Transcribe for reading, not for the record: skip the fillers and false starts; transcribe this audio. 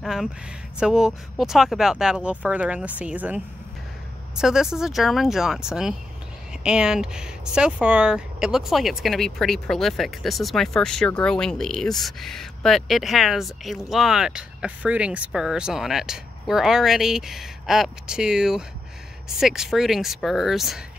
So we'll talk about that a little further in the season. So this is a German Johnson, and so far it looks like it's going to be pretty prolific. This is my first year growing these, but it has a lot of fruiting spurs on it. We're already up to 6 fruiting spurs.